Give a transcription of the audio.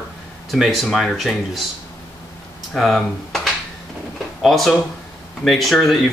to make some minor changes. Also, make sure that you've